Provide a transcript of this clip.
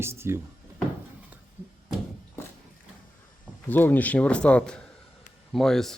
Стіл. Зовнішній верстат має.